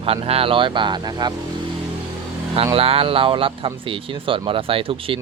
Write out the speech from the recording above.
1,500 บาทนะครับ ทางร้านเรารับทำสีชิ้นส่วนมอเตอร์ไซค์ทุกชิ้น